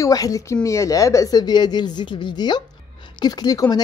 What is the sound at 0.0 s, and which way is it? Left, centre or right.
Speech, left.